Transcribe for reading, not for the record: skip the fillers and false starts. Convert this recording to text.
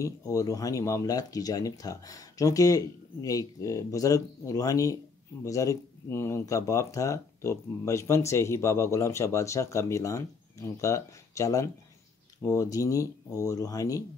और रूहानी मामलात की जानिब था। चूँकि एक बुज़ुर्ग रूहानी बुज़ुर्ग उनका बाप था, तो बचपन से ही बाबा गुलाम शाह बादशाह का मिलान, उनका चलन वो दीनी और रूहानी।